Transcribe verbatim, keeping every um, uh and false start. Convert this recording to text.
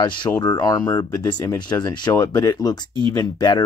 Shoulder armor, but this image doesn't show it, but it looks even better.